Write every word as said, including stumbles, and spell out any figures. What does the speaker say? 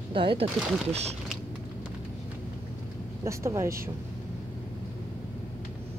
Да, это ты купишь. Доставай еще.